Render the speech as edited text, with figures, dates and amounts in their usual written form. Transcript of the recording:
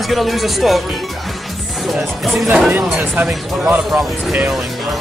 He's gonna lose a stock. It seems that Ninja's having a lot of problems KOing.